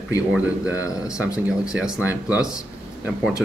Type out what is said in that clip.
Pre-ordered the Samsung Galaxy S9 Plus, imported.